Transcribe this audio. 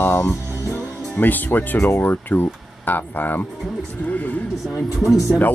Let me switch it over to FM. That